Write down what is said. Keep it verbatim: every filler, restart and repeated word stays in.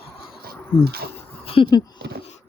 Hmm.